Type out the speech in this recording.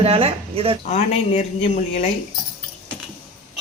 அதனால் இதை ஆணை நெருஞ்சி முள் இலை.